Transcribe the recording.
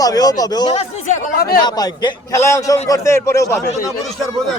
পাবে, ও পাবে, ও না পায়, খেলায় অংশগ্রহণ করছে, এরপরেও পাবে।